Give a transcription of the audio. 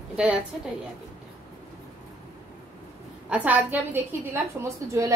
এটা যাচ্ছে, এটা ইয়ারিংটা। আচ্ছা, আজকে আমি দেখিয়ে দিলাম সমস্ত জুয়েলারি।